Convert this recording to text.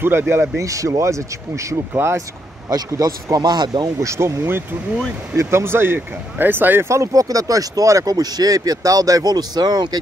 Dela é bem estilosa, tipo um estilo clássico. Acho que o Delcio ficou amarradão, gostou muito. Muito. E estamos aí, cara. É isso aí. Fala um pouco da tua história como shape e tal, da evolução que a